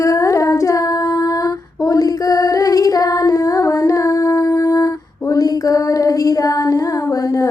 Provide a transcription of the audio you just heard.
राजा ओली कर हिरान वन, ओली कर हिरान वन.